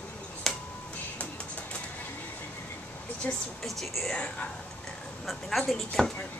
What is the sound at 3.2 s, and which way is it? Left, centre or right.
Speech, left.